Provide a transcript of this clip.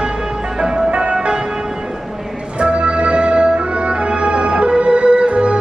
(no speech)